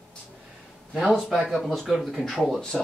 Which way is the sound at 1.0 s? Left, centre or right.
Centre.